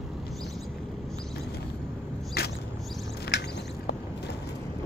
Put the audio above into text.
(no speech)